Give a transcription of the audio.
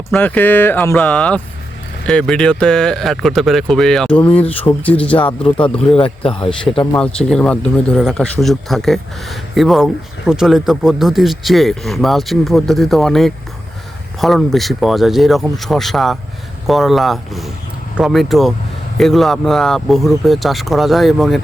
আপনাকে আমরা এই ভিডিওতে অ্যাড করতে পেরে খুবই জমির সবজির যে আর্দ্রতা ধরে রাখতে হয় সেটা মালচিংয়ের মাধ্যমে ধরে রাখার সুযোগ থাকে এবং প্রচলিত পদ্ধতির চেয়ে মালচিং পদ্ধতিতে অনেক ফলন বেশি পাওয়া যায়। যেরকম শসা, করলা, টমেটো এগুলো আপনারা বহুরূপে চাষ করা যায় এবং।